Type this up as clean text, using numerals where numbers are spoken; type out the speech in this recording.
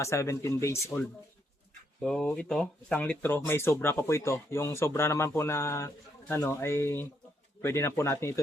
17 days old. So ito, isang litro, may sobra pa po ito. Yung sobra naman po na ano ay pwede na po natin ito.